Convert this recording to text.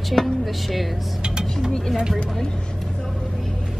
Watching the shoes. She's meeting everyone.